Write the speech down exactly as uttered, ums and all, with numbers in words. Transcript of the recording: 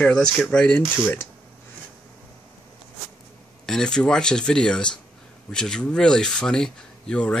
Here, let's get right into it. And if you watch his videos, which is really funny, you'll